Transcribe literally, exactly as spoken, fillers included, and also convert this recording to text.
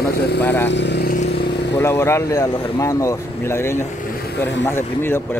Noche para colaborarle a los hermanos milagreños en los sectores más deprimidos. Por